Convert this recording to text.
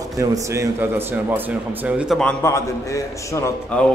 92 و93 94 و95. ودي طبعا بعض الايه الشنط أو.